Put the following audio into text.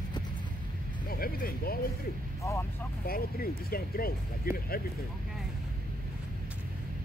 No, everything. Go all the way through. Oh, I'm so Follow through. Just don't throw. Like, give it everything. Okay.